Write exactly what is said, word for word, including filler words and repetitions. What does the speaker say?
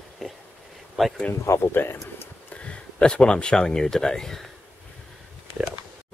Yeah. Lake Ringelhobble Dam. That's what I'm showing you today. Yeah.